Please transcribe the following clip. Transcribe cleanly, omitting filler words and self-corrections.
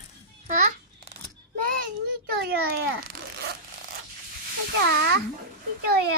ฮะ แม่นี่ตัวอะไรอ่ะ แม่จ๋านี่ตัวอะไร